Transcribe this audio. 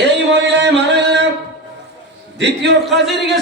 এই মহিলায় মানইন না। দ্বিতীয় কাজীর গেছে।